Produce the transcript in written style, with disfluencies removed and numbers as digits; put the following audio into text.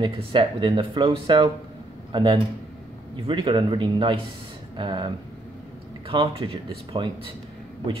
The cassette within the Flowcell, and then you've really got a really nice cartridge at this point, which